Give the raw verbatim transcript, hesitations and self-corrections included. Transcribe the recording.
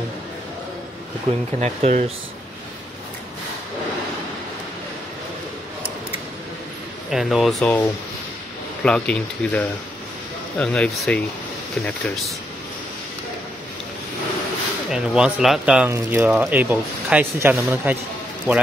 The green connectors. And also plug into the N F C connectors. And once that done, you are able 开试一下能不能开启？我来。